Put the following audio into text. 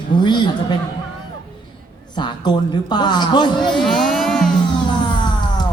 อาจจะเป็น สากลหรือเปล่า เฮ้ย